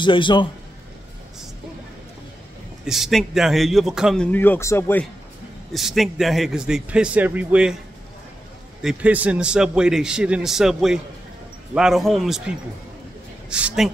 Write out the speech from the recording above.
Say something? It stink down here. You ever come to New York subway? It stink down here because they piss everywhere. They piss in the subway. They shit in the subway. A lot of homeless people. Stink.